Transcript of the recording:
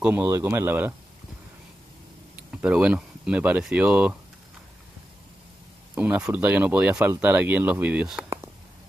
Cómodo de comer, la verdad. Pero bueno, me pareció una fruta que no podía faltar aquí en los vídeos.